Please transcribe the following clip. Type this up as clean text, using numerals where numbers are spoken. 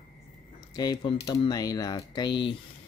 Cây Phantom này là cây.